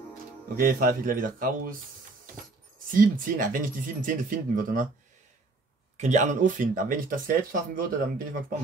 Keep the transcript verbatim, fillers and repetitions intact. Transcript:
Okay, pfeife ich gleich wieder raus. Sieben Zehntel, wenn ich die sieben Zehntel finden würde, ne? Können die anderen auch finden. Aber wenn ich das selbst schaffen würde, dann bin ich mal gespannt.